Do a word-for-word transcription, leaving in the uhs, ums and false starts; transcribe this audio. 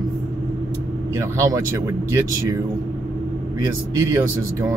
You know, how much it would get you, because Etios is going.